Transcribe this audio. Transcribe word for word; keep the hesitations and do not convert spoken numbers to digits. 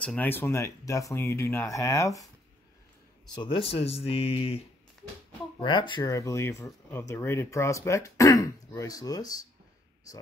It's a nice one that definitely you do not have. So this is the Rapture, I believe, of the rated prospect, Royce Lewis. So.